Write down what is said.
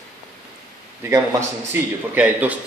Digamos, más sencillo, porque hay dos.